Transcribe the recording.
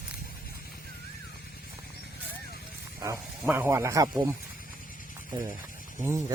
เอามาหอดแล้วครับผม เออนี่